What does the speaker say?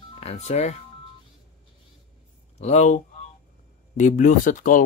Answer. Hello? The Bluetooth call.